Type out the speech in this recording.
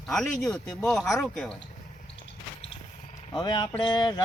હાલી ગયું તે બહુ સારું કહેવાય. હવે આપણે.